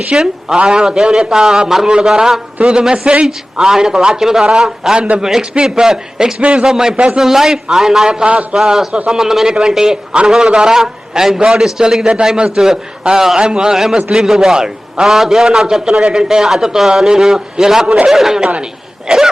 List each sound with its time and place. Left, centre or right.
0.2 s a man's voice: centre
4.9 s a man's voice: right
5.2 s a man's voice: centre
6.9 s a man's voice: right
7.2 s a man's voice: centre
8.2 s a man's voice: right
8.5 s a man's voice: centre
12.0 s a man's voice: right
18.1 s a man's voice: centre
19.0 s wheeze: centre